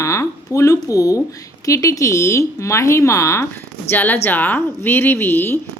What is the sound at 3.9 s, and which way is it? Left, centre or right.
A woman's voice, left.